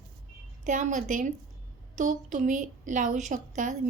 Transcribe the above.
त्यामध्ये तूप तुम्ही लावू शकता.